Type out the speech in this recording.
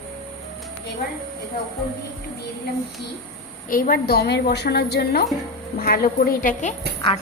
এবার এটা ওপর দিয়ে একটু দিয়ে দিলাম ঘি। এইবার দমের বসানোর জন্য ভালো করে এটাকে।